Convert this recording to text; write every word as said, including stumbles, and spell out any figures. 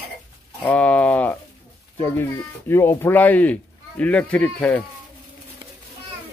아, 저기 you apply electric.